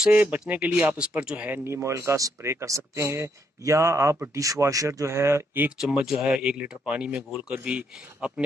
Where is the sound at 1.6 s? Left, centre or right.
Right.